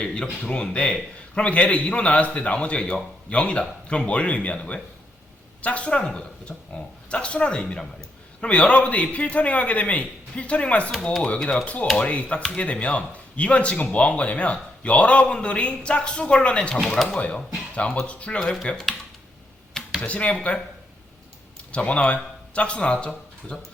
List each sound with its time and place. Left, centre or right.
0.0 s speech: left
18.3 s speech: centre
20.0 s speech: left
21.7 s speech: left